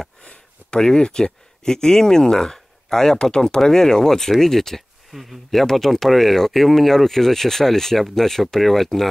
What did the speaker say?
Прививки. И именно, а я потом проверил, вот же, видите? Я потом проверил, и у меня руки зачесались, я начал прививать на.